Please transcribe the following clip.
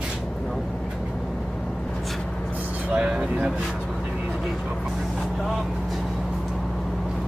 No. I hadn't had it.